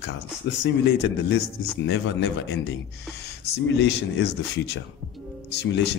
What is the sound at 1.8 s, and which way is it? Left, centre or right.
Speech, left.